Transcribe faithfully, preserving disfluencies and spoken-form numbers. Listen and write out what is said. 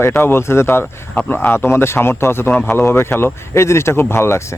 এটাও বলছে যে তার আপনার তোমাদের সামর্থ্য আছে, তোমরা ভালোভাবে খেলো। এই জিনিসটা খুব ভালো লাগছে।